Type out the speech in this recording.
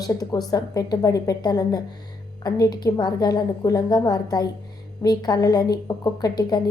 భవిష్యత్తు కోసం పెట్టుబడి పెట్టాలన్న అన్నిటికీ మార్గాలు అనుకూలంగా మారుతాయి. మీ కలలని ఒక్కొక్కటిగా.